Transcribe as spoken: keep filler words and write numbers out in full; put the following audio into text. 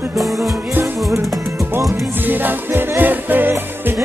Todo mi amor, como quisiera tenerte, tener.